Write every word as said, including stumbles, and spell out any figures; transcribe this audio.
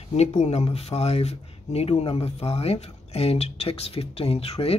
Nipple number five, needle number five, and Tex fifteen thread.